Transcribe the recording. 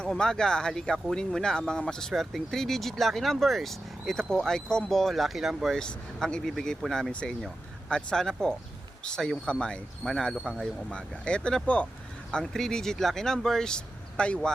Umaga, halika, kunin mo na ang mga masuswerteng 3-digit lucky numbers. Ito po ay combo lucky numbers ang ibibigay po namin sa inyo. At sana po sa iyong kamay, manalo ka ngayong umaga. Ito na po ang 3-digit lucky numbers, Taiwan.